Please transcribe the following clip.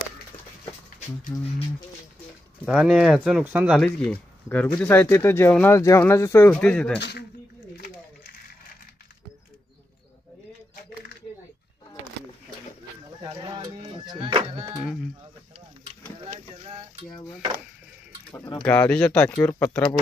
धान्य ह्याचं नुकसान झालंच की. घरगुती साहित्य तर जेवणाची सोय होतीच इथे. गाडीच्या टाकीवर पत्रा.